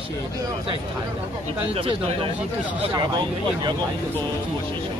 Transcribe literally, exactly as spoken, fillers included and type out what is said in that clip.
些在谈的，但是这种东西不是像买一个硬碟、买一个手机。